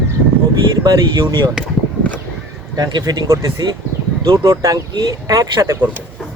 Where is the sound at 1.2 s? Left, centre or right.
Right.